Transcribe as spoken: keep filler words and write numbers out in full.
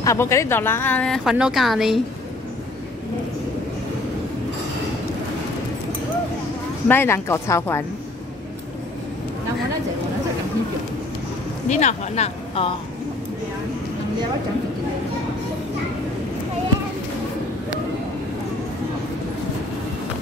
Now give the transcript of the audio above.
啊，无共你落人啊，烦恼干呢？莫人够操烦。人烦恼济，无咱才共去叫。你若烦恼哦。人了我讲一个。